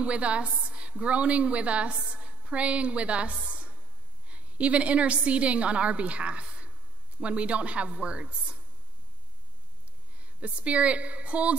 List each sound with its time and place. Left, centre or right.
0.0 s a woman's voice: right
10.2 s a woman's voice: right